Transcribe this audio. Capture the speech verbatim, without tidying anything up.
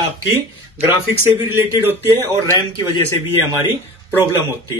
आपकी ग्राफिक्स से भी रिलेटेड होती है और रैम की वजह से भी ये हमारी प्रॉब्लम होती है।